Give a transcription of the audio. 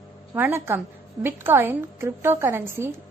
வணக்கம். Bitcoin crypto currency.